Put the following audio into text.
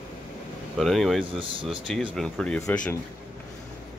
But anyways, this tea has been pretty efficient.